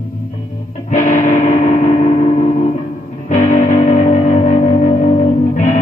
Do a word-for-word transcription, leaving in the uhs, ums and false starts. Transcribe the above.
(no speech)